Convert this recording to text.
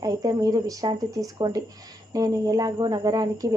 అయితే మీరు విశ్రాంతి తీసుకోండి. నేను ఎలాగో నగరానికి.